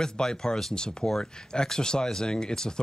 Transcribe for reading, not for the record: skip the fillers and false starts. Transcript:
With bipartisan support, exercising its authority.